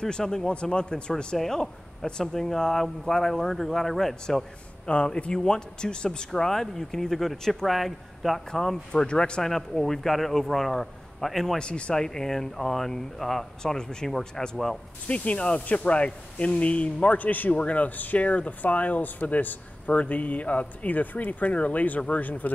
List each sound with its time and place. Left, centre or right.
0.0 s a man's voice: centre
1.4 s speech: centre
4.8 s a man's voice: left
6.3 s speech: centre
8.9 s a man's voice: left
9.4 s speech: centre
11.5 s speech: left
15.0 s speech: left